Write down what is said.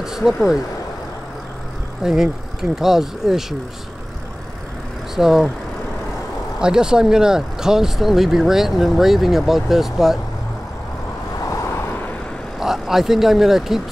Slippery and can cause issues. So I guess I'm gonna constantly be ranting and raving about this, but I think I'm gonna keep